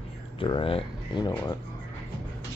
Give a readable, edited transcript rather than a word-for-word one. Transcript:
Durant, you know what?